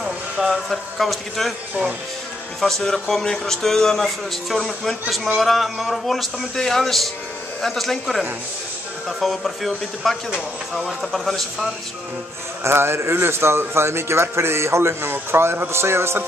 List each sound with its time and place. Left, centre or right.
0.0 s speech: centre
2.6 s speech: centre
12.6 s a man's voice: right